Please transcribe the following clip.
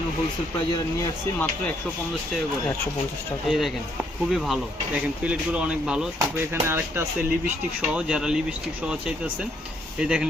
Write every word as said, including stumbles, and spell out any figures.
Wholesale প্রাইজে নিয়ে আসছি মাত্র একশো পঞ্চাশ টাকা করে। একশো পঞ্চাশ টাকা। এই দেখেন, খুবই ভালো। দেখেন, প্লেটগুলো অনেক ভালো। তারপর এখানে আরেকটা আছে লিপস্টিক সহ, যারা লিপস্টিক সহ চাইতেছেন, এই দেখেন।